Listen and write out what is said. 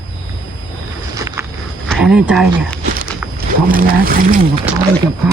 แต่ในใจเนี่ย ก็ไม่อยากจะยุ่งกับใครกับใคร